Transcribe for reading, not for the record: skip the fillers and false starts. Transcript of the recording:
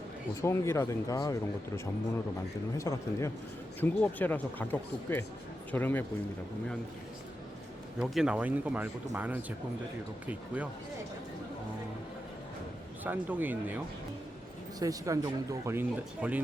뭐 소음기라든가 이런 것들을 전문으로 만드는 회사 같은데요. 중국 업체라서 가격도 꽤 저렴해 보입니다. 보면 여기에 나와 있는 거 말고도 많은 제품들이 이렇게 있고요. 산동에 있네요. 3시간 정도 걸리는.